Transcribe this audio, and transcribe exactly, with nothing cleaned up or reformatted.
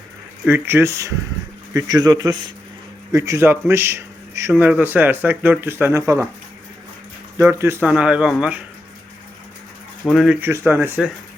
üç yüz, üç yüz otuz, üç yüz altmış, şunları da sayarsak dört yüz tane falan. dört yüz tane hayvan var. Bunun üç yüz tanesi.